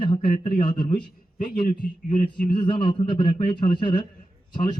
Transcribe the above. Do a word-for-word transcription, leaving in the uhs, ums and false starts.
Hakaretler yağdırmış ve yöneticimizi zan altında bırakmaya çalışarak çalış.